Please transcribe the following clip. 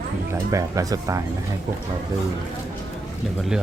มีหลายแบบหลายสไตล์นะให้พวกเราได้มาเลือก